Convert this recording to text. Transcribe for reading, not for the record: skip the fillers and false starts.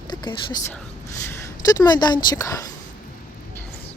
Таке щось. Тут майданчик.